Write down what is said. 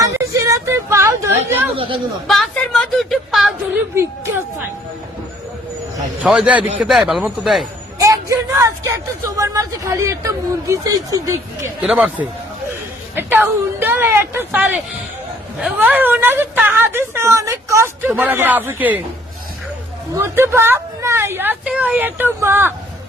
মানুষের হাতে পাও ধরে বাসের মধ্যে উঠে পাও ধরে ভিক্ষা চাই। সবাই দেয়, ভিক্ষা দেয়, ভালো মতো দেয়। একজন আজকে একটা সোবার মারছে, খালি একটা মুরগি চাইছে দেখে। এটা পারছে। একটা হুন্ডালে একটা সারে ভাই, ওনাকে টাকা দিছে অনেক কষ্ট করে। তোমার এখন আছে কে? মোর তো বাপ নাই, আছে ওই একটা মা।